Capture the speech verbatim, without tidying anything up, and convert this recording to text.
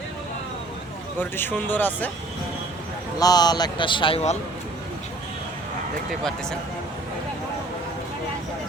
গরুটি সুন্দর আছে, লাল একটা সাইওয়াল দেখতে পারতেছেন।